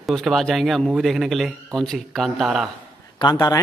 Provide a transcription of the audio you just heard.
तो उसके बाद जाएंगे हम मूवी देखने के लिए। कौन सी? कांतारा। कांतारा है।